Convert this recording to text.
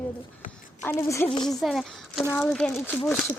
Anne bize düşünsene bunu alırken içi boş.